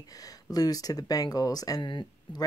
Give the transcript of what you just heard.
lose to the Bengals, and